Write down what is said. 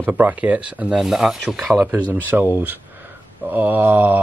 Brackets, and then the actual calipers themselves. Oh.